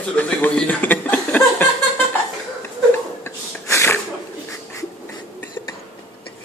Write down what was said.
Yo no tengo ira.